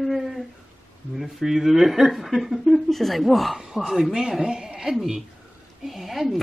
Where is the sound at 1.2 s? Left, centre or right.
Centre.